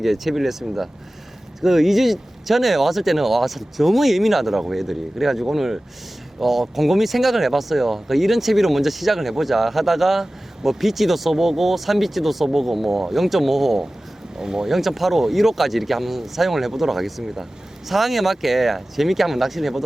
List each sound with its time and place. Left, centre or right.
0.0 s speech: centre
14.7 s speech: centre